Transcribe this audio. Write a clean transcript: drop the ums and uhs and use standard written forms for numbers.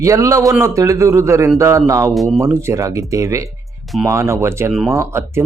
ಎಲ್ಲವನ್ನು ತಿಳಿದಿರುವುದರಿಂದ ನಾವು ಮನುಷ್ಯರಾಗಿದ್ದೇವೆ. ಮಾನವ ಜನ್ಮ ಅತ್ಯಂತ.